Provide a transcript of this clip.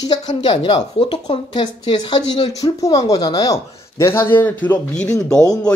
시작한 게 아니라 photo contest에 사진을 출품한 거잖아요. 내 사진을 들어 미리 넣은.